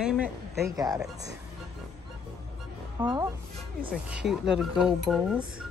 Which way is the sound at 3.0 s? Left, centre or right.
Centre.